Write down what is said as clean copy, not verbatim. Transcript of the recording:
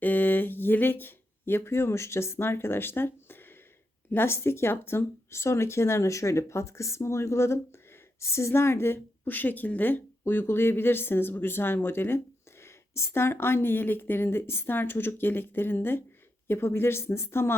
yelek yapıyormuşçasına arkadaşlar lastik yaptım. Sonra kenarına şöyle pat kısmını uyguladım. Sizler de bu şekilde uygulayabilirsiniz bu güzel modeli. İster anne yeleklerinde ister çocuk yeleklerinde yapabilirsiniz. Tamam.